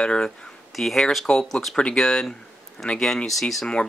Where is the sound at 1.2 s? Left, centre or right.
Centre.